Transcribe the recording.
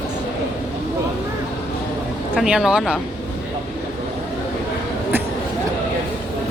ข้าวเหนียวร้อนเหรอ?